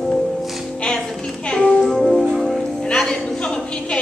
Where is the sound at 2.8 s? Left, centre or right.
Centre.